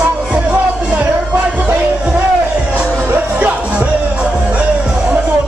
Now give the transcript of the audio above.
Some love tonight. Everybody put their hands in the air. Let's go. I'm gonna do a